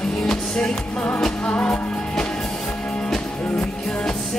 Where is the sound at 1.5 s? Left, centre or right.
Left.